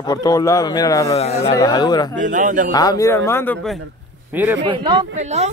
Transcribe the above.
Por todos lados, mira la rajadura. Ah, mira Armando, pues. Mire, pues. Pelón, pelón.